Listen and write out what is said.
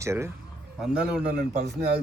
మందాలు ఉండాలండి పలసని.